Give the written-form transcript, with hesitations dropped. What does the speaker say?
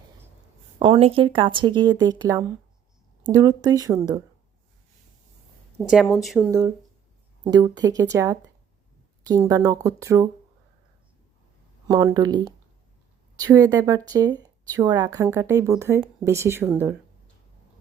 অনেকের কাছে গিয়ে দেখলাম দূরত্বই সুন্দর। যেমন সুন্দর দূর থেকে চাঁদ কিংবা নক্ষত্র মণ্ডলী। ছুঁয়ে দেবার চেয়ে ছোঁয়ার আকাঙ্ক্ষাটাই বোধহয় বেশি সুন্দর।